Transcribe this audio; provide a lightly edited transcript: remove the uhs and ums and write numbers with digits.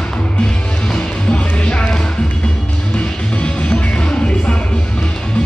Festejando.